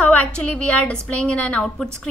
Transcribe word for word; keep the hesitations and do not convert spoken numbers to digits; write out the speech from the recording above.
How actually we are displaying in an output screen.